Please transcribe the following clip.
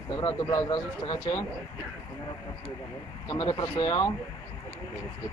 Dobra, dobra, od razu, czekajcie. Kamery pracują.